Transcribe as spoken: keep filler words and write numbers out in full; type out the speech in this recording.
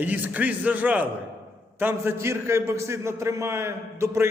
Її скрізь зажали. Там затірка епоксидна тримає до.